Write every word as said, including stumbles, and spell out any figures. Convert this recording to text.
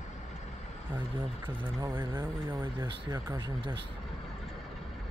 Ajde, Obrdan, ovaj levo i ovaj desno, ja kažem desno.